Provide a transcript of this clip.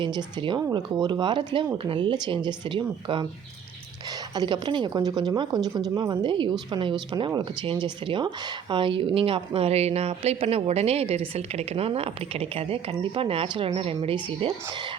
Changes தெரியும் உங்களுக்கு. ஒரு வாரத்தில் உங்களுக்கு நல்ல சேஞ்சஸ் தெரியும். அதுக்கப்புறம் நீங்கள் கொஞ்சம் கொஞ்சமாக கொஞ்சம் கொஞ்சமாக வந்து யூஸ் பண்ண யூஸ் பண்ண உங்களுக்கு சேஞ்சஸ் தெரியும். நீங்கள் நான் அப்ளை பண்ண உடனே இது ரிசல்ட் கிடைக்கணும்னா அப்படி கிடைக்காது. கண்டிப்பாக நேச்சுரலான ரெமடிஸ் இது.